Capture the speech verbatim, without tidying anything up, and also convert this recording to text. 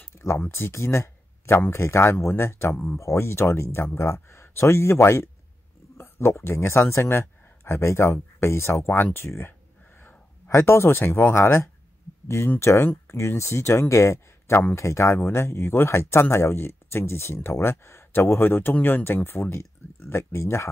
林志堅呢，任期屆滿呢，就唔可以再連任噶啦。所以呢位綠營嘅新星呢，係比較備受關注嘅。喺多數情況下呢，縣長、縣市長嘅任期屆滿呢，如果係真係有政治前途呢，就會去到中央政府歷歷練一下。